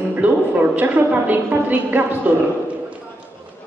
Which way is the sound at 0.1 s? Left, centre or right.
Right.